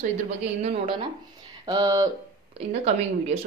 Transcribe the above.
So ಇದ್ರ ಬಗ್ಗೆ ಇನ್ನೂ ನೋಡೋಣ in the coming video. So.